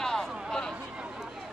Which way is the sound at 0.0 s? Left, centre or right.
Centre.